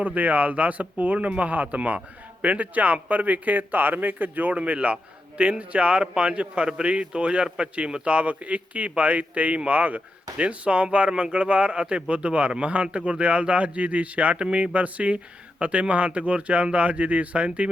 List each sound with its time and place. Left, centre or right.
0.0 s a man's voice: right
4.6 s speech: right
5.4 s speech: right
8.0 s speech: right
10.3 s speech: right